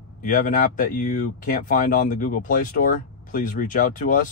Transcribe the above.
You have an app that you can't find on the Google Play Store, please reach out to us.